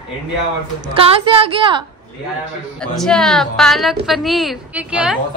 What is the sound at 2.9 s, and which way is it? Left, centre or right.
Speech, centre.